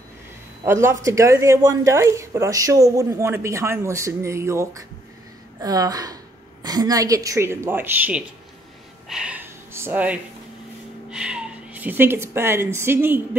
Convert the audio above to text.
I'd love to go there one day, but I sure wouldn't want to be homeless in New York. And they get treated like shit. So, if you think it's bad in Sydney,